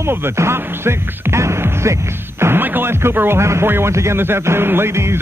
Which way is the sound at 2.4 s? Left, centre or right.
Right.